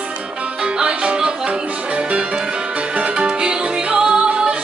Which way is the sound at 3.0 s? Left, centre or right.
Right.